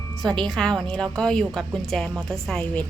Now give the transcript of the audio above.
สวัสดีค่ะ วันนี้เราก็อยู่กับกุญแจมอเตอร์ไซค์เว